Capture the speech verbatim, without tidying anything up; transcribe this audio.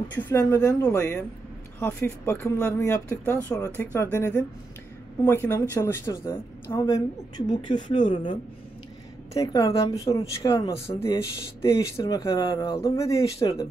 Küflenmeden dolayı hafif bakımlarını yaptıktan sonra tekrar denedim. Bu makinamı çalıştırdı. Ama ben bu küflü ürünü tekrardan bir sorun çıkarmasın diye değiştirme kararı aldım ve değiştirdim.